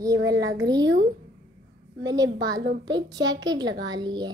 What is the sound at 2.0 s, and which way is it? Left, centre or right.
A child's voice, centre.